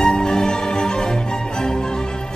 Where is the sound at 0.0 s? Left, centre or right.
Centre.